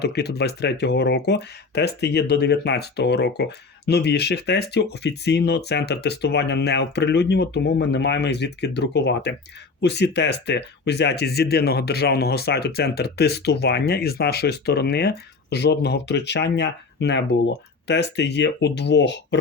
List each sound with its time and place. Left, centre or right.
0.0 s speech: left